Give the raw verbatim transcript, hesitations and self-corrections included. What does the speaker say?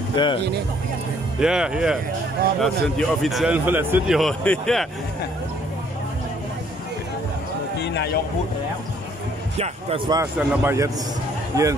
Ja. Ja, ja. Das sind die Offiziellen von der City Hall. Ja. เมื่อกี้นายกพูดไปแล้ว Ja, das war's dann aber jetzt hier.